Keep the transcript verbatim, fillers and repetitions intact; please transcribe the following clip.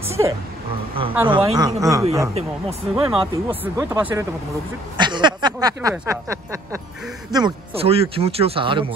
ちであのワインディングブイブイやっても、もうすごい回って、うわすごい飛ばしてると思ってもろくじゅっキロ、ろくじゅっキロぐらいしか。でもそういう気持ちよさあるもん。